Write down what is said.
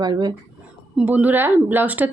পারবে। বন্ধুরা, ব্লাউজটা।